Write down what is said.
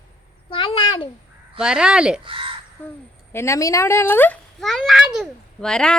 വരാല്. എന്നാ മീനാ അവിടെ ഉള്ളത്? വരാല്.